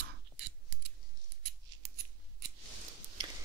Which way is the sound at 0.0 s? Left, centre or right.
Right.